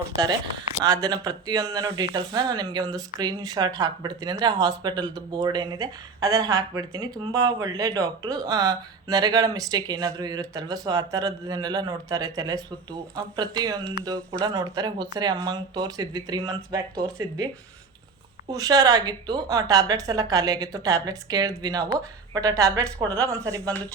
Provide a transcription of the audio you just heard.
ನೋಡ್ತಾರೆ. ಅದನ್ನು ಪ್ರತಿಯೊಂದನ್ನು ಡೀಟೇಲ್ಸ್ನ ನಾನು ನಿಮಗೆ ಒಂದು ಸ್ಕ್ರೀನ್ ಶಾಟ್ ಹಾಕ್ಬಿಡ್ತೀನಿ. ಅಂದರೆ ಆ ಹಾಸ್ಪಿಟಲ್ದು ಬೋರ್ಡ್ ಏನಿದೆ ಅದನ್ನು ಹಾಕ್ಬಿಡ್ತೀನಿ. ತುಂಬ ಒಳ್ಳೆ ಡಾಕ್ಟ್ರು. ನರಗಳ ಮಿಸ್ಟೇಕ್ ಏನಾದರೂ ಇರುತ್ತಲ್ವ, ಸೊ ಆ ಥರದ್ದನ್ನೆಲ್ಲ ನೋಡ್ತಾರೆ. ತಲೆ ಸುತ್ತು ಪ್ರತಿಯೊಂದು ಕೂಡ ನೋಡ್ತಾರೆ. ಹೋದ್ಸರಿ ಅಮ್ಮಂಗೆ ತೋರಿಸಿದ್ವಿ, 3 ಮಂತ್ಸ್ ಬ್ಯಾಕ್ ತೋರಿಸಿದ್ವಿ, ಹುಷಾರಾಗಿತ್ತು. ಟ್ಯಾಬ್ಲೆಟ್ಸ್ ಎಲ್ಲ ಖಾಲಿಯಾಗಿತ್ತು. ಟ್ಯಾಬ್ಲೆಟ್ಸ್ ಕೇಳಿದ್ವಿ ನಾವು, ಬಟ್ ಆ ಟ್ಯಾಬ್ಲೆಟ್ಸ್ ಕೊಡೋಲ್ಲ, ಒಂದ್ಸರಿ ಬಂದು.